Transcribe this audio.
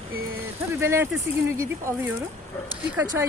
Tabii ben ertesi günü gidip alıyorum. Birkaç ay.